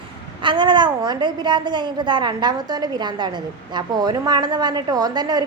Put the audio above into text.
അങ്ങനെ ദാ ഓന്റെ പിരാന്ത് കഴിഞ്ഞിട്ട് ദാ രണ്ടാമത്തോന്റെ പിരാന്താണിത്. അപ്പോൾ ഓനും വേണമെന്ന് പറഞ്ഞിട്ട് ഓൻ തന്നെ ഒരു